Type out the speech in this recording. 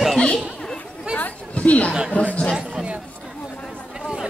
Chwila rozgrzewki.